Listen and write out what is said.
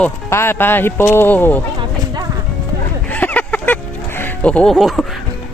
ไปไปฮิปโป โอ้โห